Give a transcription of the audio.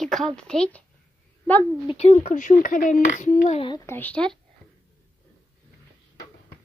Kaldı tek. Bak bütün kurşun kalemin ismi var arkadaşlar.